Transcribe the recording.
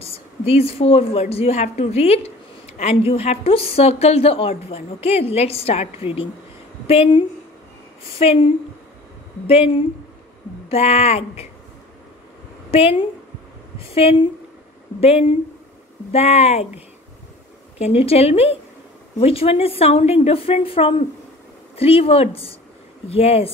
These four words you have to read and you have to circle the odd one. Okay, let's start reading. Pin, fin, bin, bag. Pin, fin, bin, bag. Can you tell me which one is sounding different from three words? Yes.